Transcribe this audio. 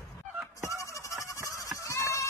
(no speech)